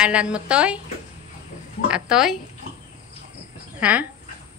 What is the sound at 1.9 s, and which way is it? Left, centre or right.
Speech, centre.